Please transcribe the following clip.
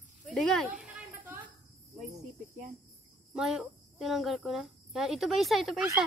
Bigay. May sipit yan. Mayo, tinanggal ko na. Yan, ito pa isa, ito pa isa.